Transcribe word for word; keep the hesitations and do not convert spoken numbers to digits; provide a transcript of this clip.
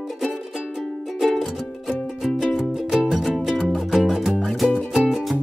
(no speech)